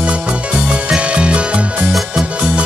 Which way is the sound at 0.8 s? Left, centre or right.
Right.